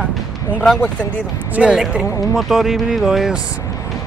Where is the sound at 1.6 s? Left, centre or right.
Centre.